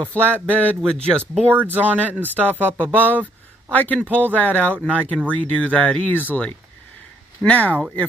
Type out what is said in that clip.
A flatbed with just boards on it and stuff up above, I can pull that out and I can redo that easily. Now, if